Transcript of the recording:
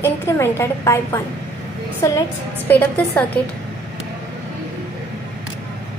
Incremented by 1. So let's speed up the circuit.